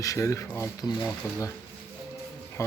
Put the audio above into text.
Şerif altın muhafaza.